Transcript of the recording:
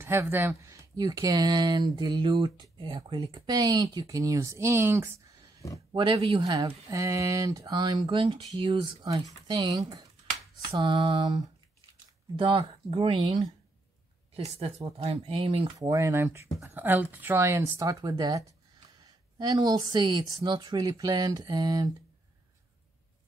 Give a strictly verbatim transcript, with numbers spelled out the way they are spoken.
Have them. You can dilute acrylic paint, you can use inks, whatever you have. And I'm going to use, I think, some dark green. At least that's what I'm aiming for, and I'm I'll try and start with that. And we'll see. It's not really planned, and